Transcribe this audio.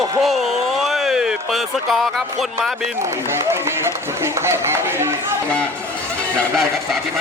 โอ้โห เปิดสกอร์ครับคนม้าบิน ไม่ดีครับสปริงข้อเท้าไม่ดีมา อยากได้ครับ35